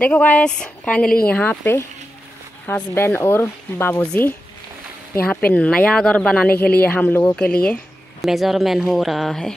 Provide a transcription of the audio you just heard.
देखो guys, finally यहाँ पे हस्बैंड और बाबूजी यहाँ पे नया घर बनाने के लिए हम लोगों के लिए मेजरमेंट हो रहा है।